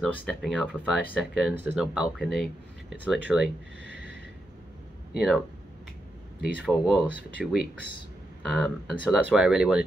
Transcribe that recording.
No stepping out for 5 seconds, there's no balcony. It's literally, you know, these four walls for 2 weeks. And so that's why I really wanted